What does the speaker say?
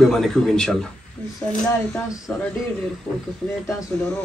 باندې کیږي ان شاء الله. الله دې تاسو سره ډېر ډېر ښه وکړي، خدای تاسو له روغ.